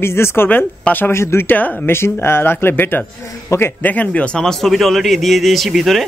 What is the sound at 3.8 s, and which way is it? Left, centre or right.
A man's voice, left.